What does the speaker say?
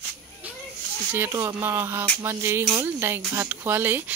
যিহেতু আমাৰ অহা অকণমান দেৰি হ'ল, তাইক ভাত খোৱালেই।